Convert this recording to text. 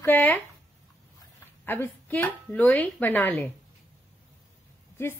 है। अब इसकी लोई बना ले। जिस